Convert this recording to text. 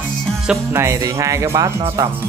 Sub này thì hai cái bass nó tầm.